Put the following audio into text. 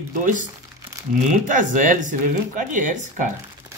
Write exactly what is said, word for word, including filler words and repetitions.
Dois, muitas hélices, veio um bocado de hélice, cara.